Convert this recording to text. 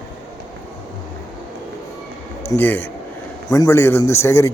இங்கே விண்வெளியிலிருந்து சேகரிக்க.